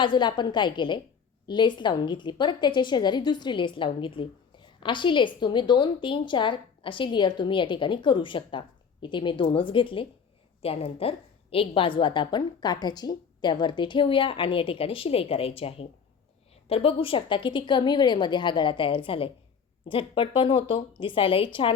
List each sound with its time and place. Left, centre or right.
0.0 s a woman's voice: centre